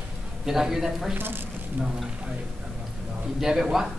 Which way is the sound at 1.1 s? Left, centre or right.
Right.